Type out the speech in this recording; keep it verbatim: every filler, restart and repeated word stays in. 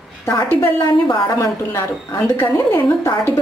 తాటి బెల్లాన్ని వాడమంటున్నారు, అందుకని నేను తాటి.